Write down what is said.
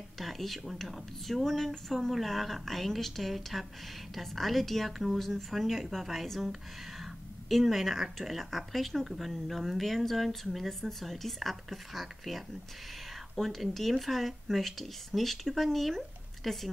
Da ich unter Optionen Formulare eingestellt habe, dass alle Diagnosen von der Überweisung in meine aktuelle Abrechnung übernommen werden sollen, zumindest soll dies abgefragt werden. Und in dem Fall möchte ich es nicht übernehmen, deswegen